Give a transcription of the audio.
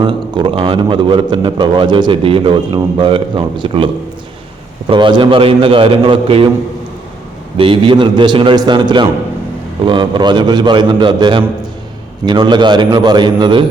ഖുർആനും അതുപോലെ തന്നെ പ്രവാചക ചര്യയും ലോകത്തിന് മുമ്പായി സമർപ്പിച്ചിട്ടുള്ളത്. പ്രവാചകൻ പറയുന്ന കാര്യങ്ങളൊക്കെയും ദൈവിക നിർദ്ദേശങ്ങളുടെ അടിസ്ഥാനത്തിലാണ്. പ്രവാചകനെ കുറിച്ച് പറയുന്നുണ്ട്, അദ്ദേഹം ഇങ്ങനെയുള്ള കാര്യങ്ങൾ പറയുന്നത്.